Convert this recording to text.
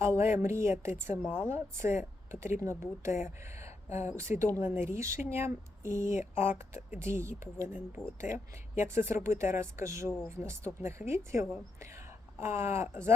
Але мріяти — це мало, це потрібно бути усвідомлене рішення і акт дії повинен бути. Як це зробити, я розкажу в наступних відео. А